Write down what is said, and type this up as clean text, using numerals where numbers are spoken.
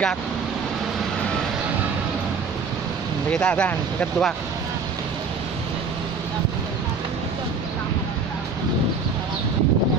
Gat. Kita dan kedua.